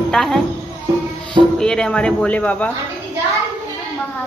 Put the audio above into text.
है। ये रहे हमारे भोले बाबा।